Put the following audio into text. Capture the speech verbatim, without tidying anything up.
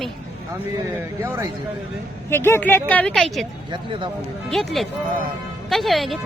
आम्ही गेवरायचे. हे घेतलेत का विकायचेत? घेतलेत आपण. घेतलेत. कसे घेतले?